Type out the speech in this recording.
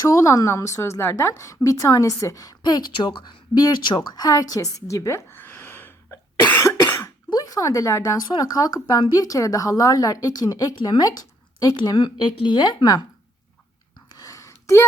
Çoğul anlamlı sözlerden bir tanesi. Pek çok, birçok, herkes gibi. Bu ifadelerden sonra kalkıp ben bir kere daha larlar ekini ekleyemem. Diğer